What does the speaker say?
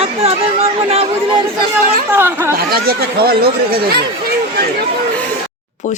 তাদের মর্ম না বুঝলে এরকমই অবস্থা। টাকা দিয়ে একটা খাওয়ার লোক রেখে দেবো।